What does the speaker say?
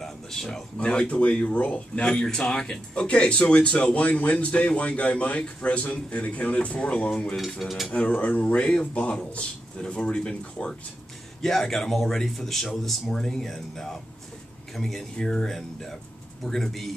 On the show. I like the way you roll. Now you're talking. Okay, so it's Wine Wednesday. Wine Guy Mike present and accounted for, along with an array of bottles that have already been corked. Yeah, I got them all ready for the show this morning, and coming in here, and we're going to be